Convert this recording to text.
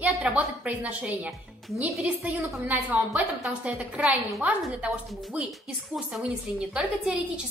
и отработать произношение. Не перестаю напоминать вам об этом, потому что это крайне важно для того, чтобы вы из курса вынесли не только теоретические